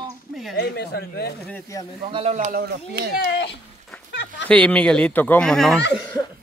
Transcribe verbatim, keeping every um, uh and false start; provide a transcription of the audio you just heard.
Miguelito. Ey, me salvé. Definitivamente. Póngalo los, los pies. Sí, Miguelito, cómo no.